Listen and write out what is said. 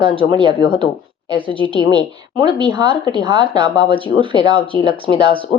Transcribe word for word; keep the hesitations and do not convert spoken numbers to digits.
ગાંજો મળી આવ્યો હતો. એસઓજી ટીમે મૂળ બિહાર કટિહારના બાબાજી ઉર્ફે રાવજી લક્ષ્મીદાસ.